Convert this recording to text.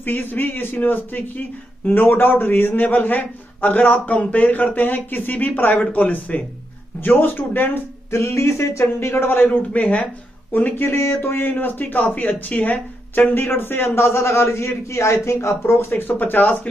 Fees भी इस university की no doubt reasonable है अगर आप कंपेयर करते हैं किसी भी प्राइवेट कॉलेज से। जो स्टूडेंट्स दिल्ली से चंडीगढ़ वाले रूट में हैं उनके लिए तो ये यूनिवर्सिटी काफी अच्छी है। चंडीगढ़ से अंदाजा लगा लीजिए कि I think approx 150।